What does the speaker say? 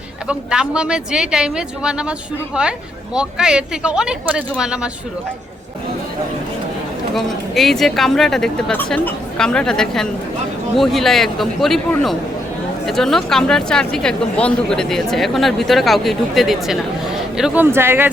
এবং দাম্মামে যে টাইমে জুমার নামাজ শুরু হয়, মক্কা এর থেকে অনেক পরে জুমার নামাজ শুরু হয়। এবং এই যে কামরাটা দেখতে পাচ্ছেন, কামরাটা দেখেন মহিলায় একদম পরিপূর্ণ, এজন্য কামরার চারদিক একদম বন্ধ করে দিয়েছে, এখন আর ভিতরে কাউকে ঢুকতে দিচ্ছে না। এরকম জায়গায়।